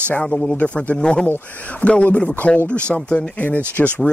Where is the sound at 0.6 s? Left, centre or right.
Left.